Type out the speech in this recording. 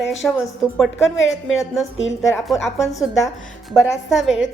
अशा वस्तू पटकन वेळेत मिळत नसतील तर आपणसुद्धा बराचसा वेळ.